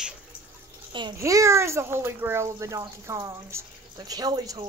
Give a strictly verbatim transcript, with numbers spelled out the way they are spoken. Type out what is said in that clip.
And here is the holy grail of the Donkey Kongs, the Kelly toy.